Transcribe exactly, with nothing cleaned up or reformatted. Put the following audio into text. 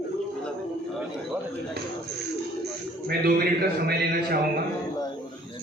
मैं दो मिनट का समय लेना चाहूँगा।